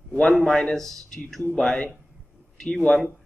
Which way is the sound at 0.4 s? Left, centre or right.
Centre.